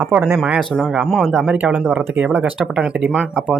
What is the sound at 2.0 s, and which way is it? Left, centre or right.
Speech, right.